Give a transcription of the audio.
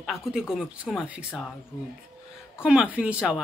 Akute government, please come and fix our road. Come and finish our